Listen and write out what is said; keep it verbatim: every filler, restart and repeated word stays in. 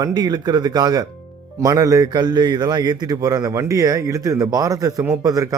வண்டி இழுக்கிறதுக்காக மணல், கல் இதெல்லாம் ஏற்றிட்டு போகிற அந்த வண்டியை இழுத்து இந்த பாரத்தை சுமப்பதற்காக.